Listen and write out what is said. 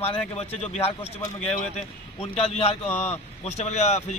हमारे यहाँ के बच्चे जो बिहार कांस्टेबल में गए हुए थे, उनका बिहार कांस्टेबल का।